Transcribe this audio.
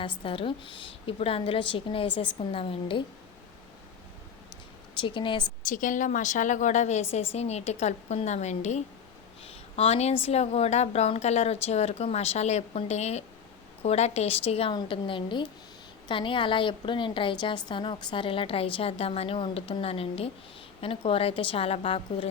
వేస్తారు. ఇప్పుడు అందులో చికెన్ వేసేసుకుందామండి. చికెన్లో మసాలా కూడా వేసేసి నీట్గా కలుపుకుందామండి. ఆనియన్స్లో కూడా బ్రౌన్ కలర్ వచ్చే వరకు మసాలా వేపుకుంటే కూడా టేస్టీగా ఉంటుందండి. కానీ అలా ఎప్పుడు నేను ట్రై చేస్తాను, ఒకసారి ఇలా ట్రై చేద్దామని వండుతున్నానండి. కానీ కూర అయితే చాలా బాగా కుదిరింది.